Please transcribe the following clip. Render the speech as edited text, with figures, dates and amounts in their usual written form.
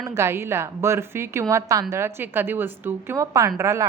गाईला बर्फी किंवा तांदळाची एखादी वस्तू किंवा पांढरा लाडू.